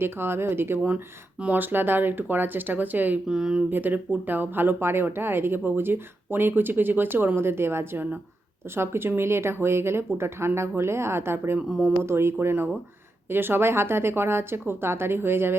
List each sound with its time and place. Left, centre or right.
0.0 s speech: right
1.4 s speech: right
3.2 s speech: centre
3.7 s speech: right